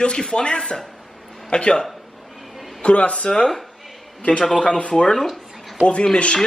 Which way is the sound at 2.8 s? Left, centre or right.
Left.